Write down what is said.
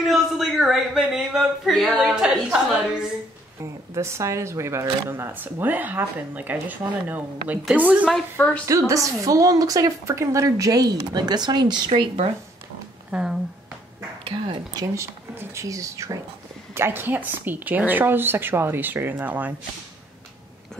Also, like, write my name out pretty, like 10 each times. Letter. This side is way better than that side. What happened? Like, I just want to know. Like, this was my first dude, this full on looks like a freaking letter J. Like, this one ain't straight, bruh. Oh. God, James, Jesus Christ. I can't speak. James Charles' sexuality is straighter in that line.